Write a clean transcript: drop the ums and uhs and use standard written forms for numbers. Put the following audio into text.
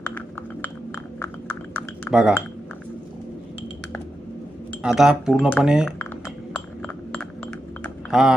बघा, आता पूर्णपणे हा.